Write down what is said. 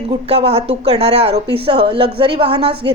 गुटखा वाहतूक करणाऱ्या आरोपीसह लक्झरी वाहनास.